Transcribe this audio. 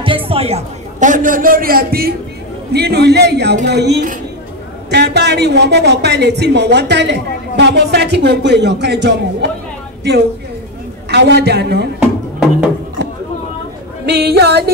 Adésànyà olólórí ẹbí nínú ilé ìyàwó yín. Tẹ bá rí wọn, mo mọ̀ pé lè ti mọ̀ wọ́n tẹ́lẹ̀, bá mo fẹ́ kí gbogbo èèyàn kẹjọ mọ̀ wọ́n dé o. Àwọn dànù. Mi yọ ní.